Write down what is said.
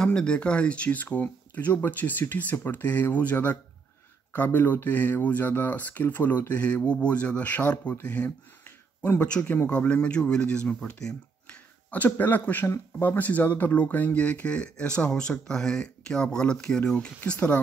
हमने देखा है इस चीज़ को कि जो बच्चे सिटी से पढ़ते हैं वो ज़्यादा काबिल होते हैं, वो ज़्यादा स्किलफुल होते हैं, वो बहुत ज़्यादा शार्प होते हैं उन बच्चों के मुकाबले में जो विलेजेस में पढ़ते हैं। अच्छा, पहला क्वेश्चन, अब आप में से ज़्यादातर लोग कहेंगे कि ऐसा हो सकता है कि आप गलत कह रहे हो कि किस तरह।